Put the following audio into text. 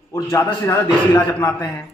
और ज़्यादा से ज़्यादा देसी इलाज अपनाते हैं।